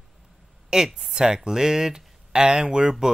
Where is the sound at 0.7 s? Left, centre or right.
Centre.